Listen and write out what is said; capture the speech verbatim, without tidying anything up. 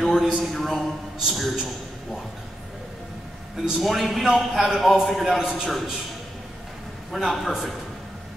Priorities in your own spiritual walk. And this morning, we don't have it all figured out as a church. We're not perfect.